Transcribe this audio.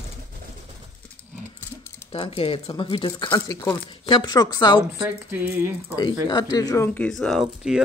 Danke, jetzt haben wir wieder das ganze Kommen. Ich habe schon gesaugt. Konfetti, Konfetti. Ich hatte schon gesaugt hier.